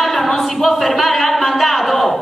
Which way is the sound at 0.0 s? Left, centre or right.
Centre.